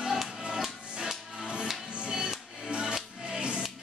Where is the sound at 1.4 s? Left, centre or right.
Right.